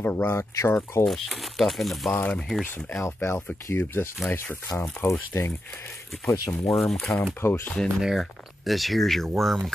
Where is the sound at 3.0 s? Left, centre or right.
Left.